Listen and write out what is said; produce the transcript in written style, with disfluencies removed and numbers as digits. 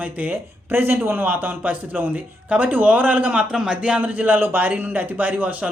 అయితే ప్రజెంట్ ఉన్న వాతావరణ పరిస్థితిలో ఉంది. కాబట్టి ఓవరాల్గా మాత్రం మధ్య ఆంధ్ర జిల్లాలో భారీ నుండి అతి భారీ వర్షాలు.